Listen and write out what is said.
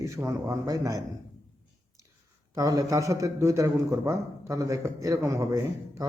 সমান 1/9। তাহলে তার সাথে 2 দ্বারা গুণ করবা, তাহলে দেখো এরকম হবে। তাহলে।